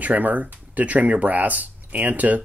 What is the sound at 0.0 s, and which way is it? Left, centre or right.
Speech, right.